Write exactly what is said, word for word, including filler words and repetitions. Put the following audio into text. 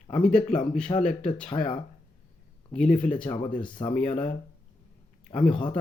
আমি দেখলাম বিশাল একটা ছায়া গিলে ফেলেছে আমাদের সামিয়ানা। আমি হতাশ।